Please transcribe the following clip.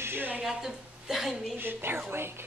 Dude, I made the They're awake.